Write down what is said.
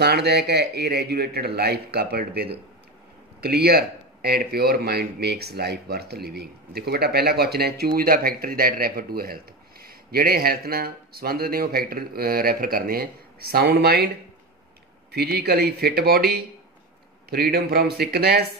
نقصان دائک ہے۔ A regulated life coupled with clear and pure mind makes life worth living. دیکھو بیٹا، پہلا کوئسچن ہے، choose the factor that refer to health. جیہڑے ہیلتھ نال سمبندھت نیں، اوہ فیکٹر ریفر کرنے ہے۔ Sound mind, physically fit body, freedom from sickness.